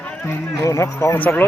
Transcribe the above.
นู่นครับกองสับปะรด